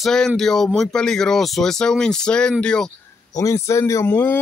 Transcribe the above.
Incendio muy peligroso. Ese es un incendio muy.